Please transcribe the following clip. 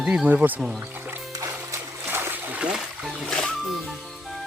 মরে পড়ছে মনে হয়।